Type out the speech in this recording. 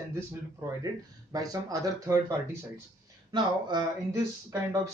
And this will be provided by some other third-party sites. Now, in this kind of